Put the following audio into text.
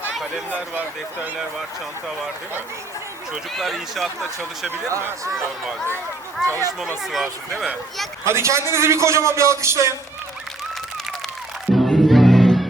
Kalemler var, defterler var, çanta var, değil mi? Çocuklar inşaatta çalışabilir mi normalde? Çalışmaması lazım, değil mi? Hadi kendinizi bir kocaman bir alkışlayın.